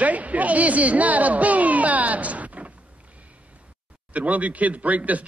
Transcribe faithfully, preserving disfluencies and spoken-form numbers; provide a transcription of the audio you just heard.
This is not a boombox. Did one of you kids break this?